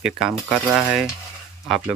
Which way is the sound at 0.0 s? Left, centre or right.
Centre.